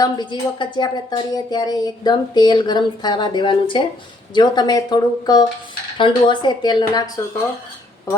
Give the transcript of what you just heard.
બીજી વખત જે આપણે તરીએ ત્યારે એકદમ તેલ ગરમ થવા દેવાનું છે. જો તમે થોડુંક ઠંડુ હશે તેલ નાખશો તો.